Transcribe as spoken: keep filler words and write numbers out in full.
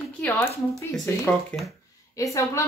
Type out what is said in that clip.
Que ótimo, pedi. Esse aí qual que é? Esse é o Glamour.